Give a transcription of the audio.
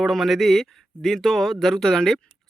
అనేది దీంతో జరుగుతుందండి.